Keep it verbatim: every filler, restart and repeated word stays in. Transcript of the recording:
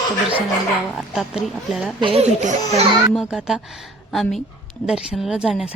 दर्शनाला जावं, आता तरी आपल्याला वेळ भेटेल. त्यामुळे मग आता आम्ही दर्शनाला जाण्यासाठी.